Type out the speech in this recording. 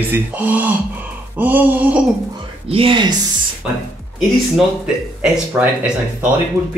Oh, yes! But it is not as bright as I thought it would be.